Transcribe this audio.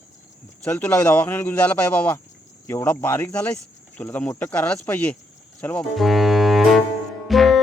चल, तुला दवाखान्यात घेऊन जायला पाहिजे बाबा. एवढा बारीक झालायस, तुला तर मोठं करायलाच पाहिजे. चल बाबा.